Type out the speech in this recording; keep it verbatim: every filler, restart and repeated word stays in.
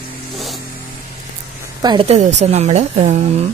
അപ്പോൾ അടുത്ത ദിവസം നമ്മൾ.